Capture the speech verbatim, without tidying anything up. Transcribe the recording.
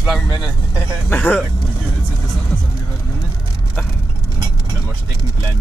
Schlangenmänner. Hat sich das anders angehört, Junge? Wenn man stecken bleiben.